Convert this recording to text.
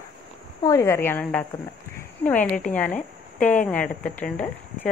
മോര് കറിയാണ് ഉണ്ടാക്കുന്നത്. ഇതിന് വേണ്ടിയിട്ട് ഞാൻ തേങ്ങ എടുത്തിട്ടുണ്ട്.